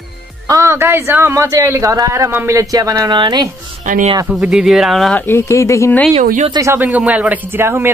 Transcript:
Guys म चाहिँ अहिले घर आएर मम्मीले चिया बनाउन आने अनि यहाँ फुपू दिदीहरू आउन। ए केही देखिन्न है, यो चाहिँ सबैको मोबाइलबाट खिचिरहेको। मेरो।